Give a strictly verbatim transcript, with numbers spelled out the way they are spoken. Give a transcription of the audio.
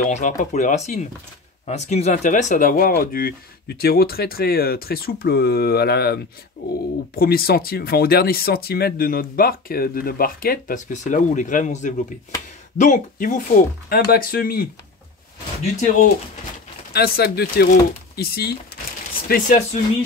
Dérangera pas pour les racines. Hein, ce qui nous intéresse, c'est d'avoir du, du terreau très très très souple à la, au premier centimètre, enfin au dernier centimètre de notre barque, de notre barquette, parce que c'est là où les graines vont se développer. Donc, il vous faut un bac semis, du terreau, un sac de terreau ici, spécial semis.